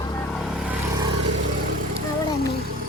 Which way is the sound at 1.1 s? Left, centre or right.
Right.